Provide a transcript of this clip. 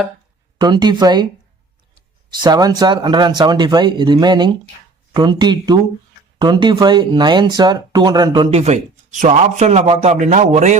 25 sevens are 175, remaining 22. 25 nines are 225. So ஆப்ஷனில் பார்த்தோம் அப்படின்னா ஒரே